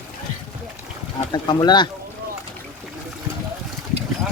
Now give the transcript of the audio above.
At nagpamula na.